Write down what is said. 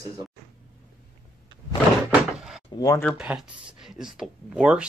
Wonder Pets is the worst.